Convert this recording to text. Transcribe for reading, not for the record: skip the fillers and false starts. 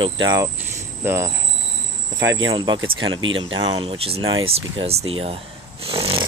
Choked out. The 5-gallon buckets kind of beat them down, which is nice because the